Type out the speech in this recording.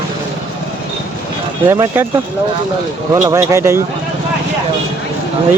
એમાં જ કાઢતો ઓલા ભાઈ કાઢ્યા ઈ.